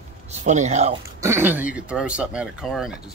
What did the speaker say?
It's funny how you could throw something at a car and it just